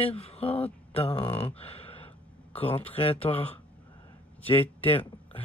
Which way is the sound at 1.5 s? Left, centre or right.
Left.